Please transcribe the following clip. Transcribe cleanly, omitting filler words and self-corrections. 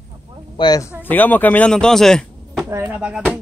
Pues sigamos caminando entonces.